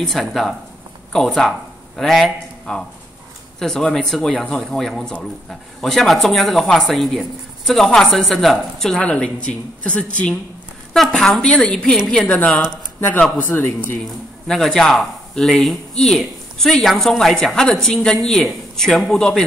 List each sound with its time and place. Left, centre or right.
0.0 s a woman's voice: centre
13.4 s speech: left
14.5 s a woman's voice: centre